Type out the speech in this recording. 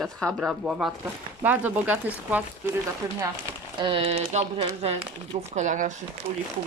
Chabra, bławatka. Bardzo bogaty skład, który zapewnia dobrze, że zdrówko dla naszych królików.